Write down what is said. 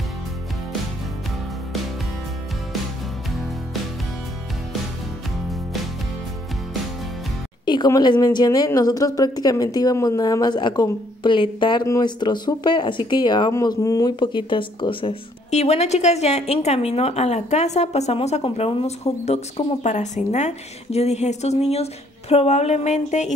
Y como les mencioné, nosotros prácticamente íbamos nada más a completar nuestro súper, así que llevábamos muy poquitas cosas. Y bueno, chicas, ya en camino a la casa pasamos a comprar unos hot dogs como para cenar. Yo dije, estos niños probablemente